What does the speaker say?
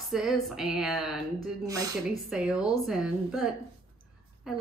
And didn't make any sales, but I